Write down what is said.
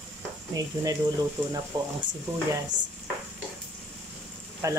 Medyo naluluto na po ang sibuyas.